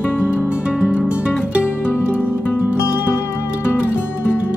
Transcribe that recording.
(no speech)